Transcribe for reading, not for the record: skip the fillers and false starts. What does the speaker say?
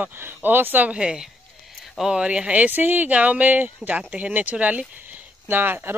वो सब है। और यहाँ ऐसे ही गांव में जाते हैं नेचुरली ना।